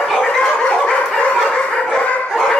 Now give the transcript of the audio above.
(no speech)